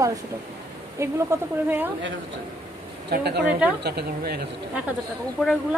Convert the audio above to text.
1200 টাকা। এগুলো কত করে ভাইয়া? 1000 টাকা। চারটা কালার হবে, চারটা কালার হবে 1000 টাকা। 1000 টাকা। উপরেরগুলো?